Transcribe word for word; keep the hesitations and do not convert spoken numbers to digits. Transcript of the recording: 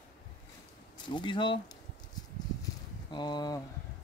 여기서 어,